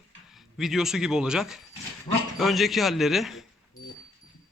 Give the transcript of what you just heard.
videosu gibi olacak. Önceki halleri.